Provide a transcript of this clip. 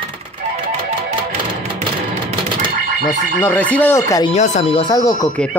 Nos recibe algo cariñoso, amigos, algo coquetón.